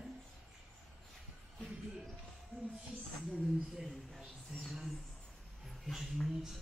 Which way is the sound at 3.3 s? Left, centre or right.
Centre.